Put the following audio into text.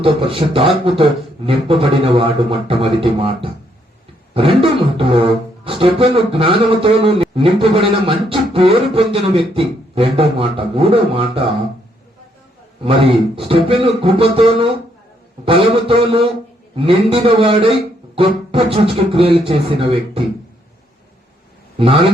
పరిశుద్ధాత్మతో నింపబడిన వాడు మొట్టమొదటి మాట. రెండో మాటలో స్టెఫెను జ్ఞానముతోను నింపబడిన మంచి పేరు పొందిన వ్యక్తి రెండో మాట. మూడో మాట, మరి స్టెఫెను కృపతోను బలముతోను నిండిన వాడై గొప్ప సూచక క్రియలు చేసిన వ్యక్తి. నాలుగు.